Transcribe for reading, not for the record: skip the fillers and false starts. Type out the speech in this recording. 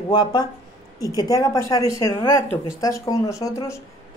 Guapa y que te haga pasar ese rato que estás con nosotros.